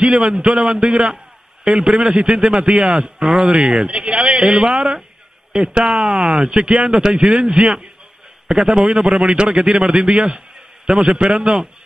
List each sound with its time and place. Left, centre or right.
0.0 s a man's voice: right
6.5 s a man's voice: right